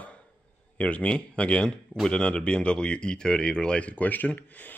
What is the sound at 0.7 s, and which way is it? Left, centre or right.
Speech, left.